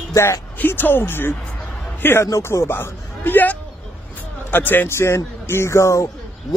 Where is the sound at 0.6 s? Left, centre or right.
Left.